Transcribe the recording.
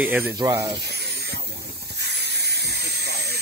As it dries.